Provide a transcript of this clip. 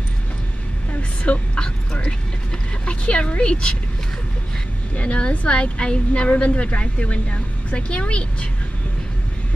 That was so awkward. I can't reach. Yeah, no, that's why I've never been to a drive-through window, because I can't reach.